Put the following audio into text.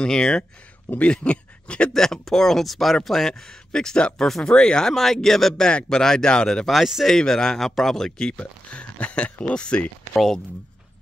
Here. We'll be get that poor old spider plant fixed up for free. I might give it back, but I doubt it. If I save it, I'll probably keep it. We'll see. Old.